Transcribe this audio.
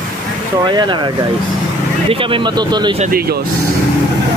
So ayan na nga guys. Hindi kami matutuloy sa Digos.